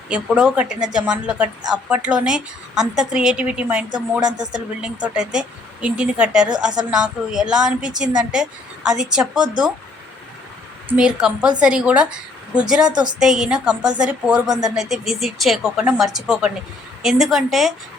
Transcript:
ఎప్పుడో కట్టిన జమానాలో అప్పట్లోనే అంత క్రియేటివిటీ మైండ్తో 3 అంతస్తుల బిల్డింగ్ తోటి అయితే ఇంటిని కట్టారు. అసలు నాకు ఎలా అనిపించిందంటే అది చెప్పొద్దు. మీరు కంపల్సరీ కూడా గుజరాత్ వస్తే గిన కంపల్సరీ పోర్బందర్ని అయితే విజిట్ చేయకోకుండా మర్చిపోకండి. ఎందుకంటే.